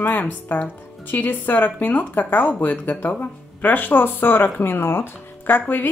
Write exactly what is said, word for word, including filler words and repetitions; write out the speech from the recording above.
Нажимаем старт. Через сорок минут какао будет готово. Прошло сорок минут. Как вы видите,